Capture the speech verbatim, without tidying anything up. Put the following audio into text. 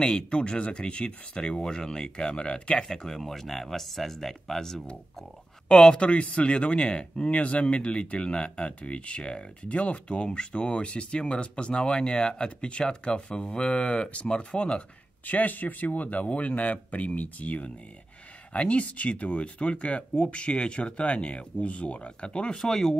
Тут же закричит встревоженный комрад. Как такое можно воссоздать по звуку? Авторы исследования незамедлительно отвечают. Дело в том, что системы распознавания отпечатков в смартфонах чаще всего довольно примитивные. Они считывают только общие очертания узора, который в свою